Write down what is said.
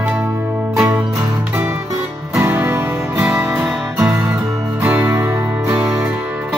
(no speech)